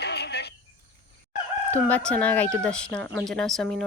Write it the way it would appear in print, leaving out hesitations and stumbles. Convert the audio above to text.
ತುಂಬ ಚೆನ್ನಾಗಾಯಿತು ದರ್ಶನ ಮಂಜುನಾಥ ಸ್ವಾಮಿ.